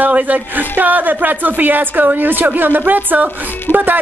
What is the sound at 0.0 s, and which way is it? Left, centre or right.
Speech, right.